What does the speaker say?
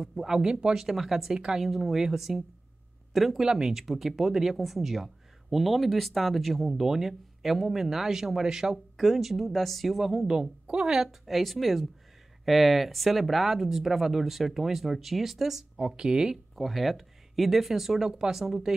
Alguém pode ter marcado isso aí caindo no erro assim tranquilamente, porque poderia confundir, ó. O nome do estado de Rondônia é uma homenagem ao Marechal Cândido da Silva Rondon. Correto, é isso mesmo. Celebrado desbravador dos sertões nortistas, ok, correto. E defensor da ocupação do